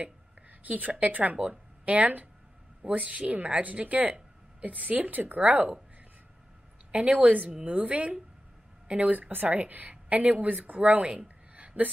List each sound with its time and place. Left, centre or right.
0.0 s a woman's voice: right
6.9 s a woman's voice: right